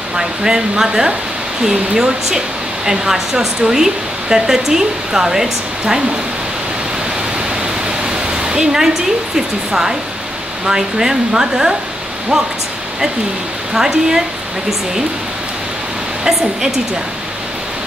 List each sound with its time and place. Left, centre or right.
0.1 s speech: centre
7.3 s pink noise: right
10.6 s speech: centre
13.7 s speech: centre